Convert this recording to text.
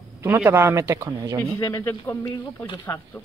Tú no te vas a meter con ellos, ¿no? Y si se meten conmigo, pues yo salto.